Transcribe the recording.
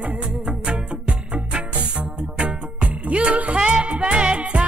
You'll have bad.